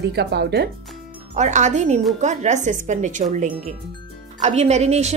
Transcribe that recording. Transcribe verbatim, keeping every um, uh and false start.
का पाउडर और आधे नींबू का रस इस पर निचोड़ लेंगे। अब ये मैरिनेशन।